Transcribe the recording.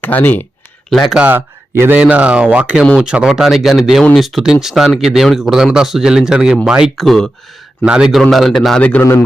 కానీ, లేక ఏదైనా వాక్యము చదవటానికి కానీ, దేవుణ్ణి స్తుతించడానికి, దేవునికి కృతజ్ఞతాస్తుతులు చెల్లించడానికి మైక్ నా దగ్గర ఉండాలంటే నా దగ్గర ఉన్న.